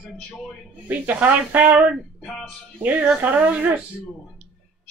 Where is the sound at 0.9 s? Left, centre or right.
Right.